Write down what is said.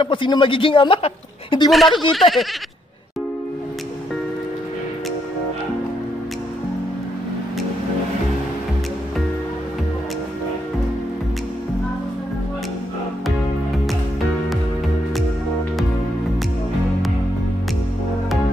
Kung sino magiging ama. Hindi mo makikita eh.